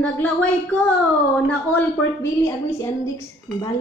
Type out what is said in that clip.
Naglaway ko na all pork belly agoy si Andix.